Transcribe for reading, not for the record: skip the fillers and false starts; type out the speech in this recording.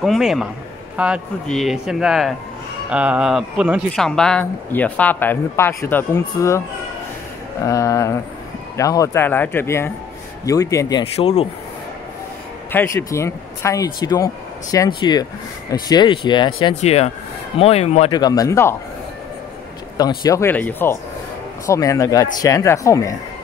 工妹嘛，她自己现在不能去上班，也发80%的工资，然后再来这边有一点点收入，拍视频参与其中，先去学一学，先去摸一摸这个门道，等学会了以后，后面那个钱在后面。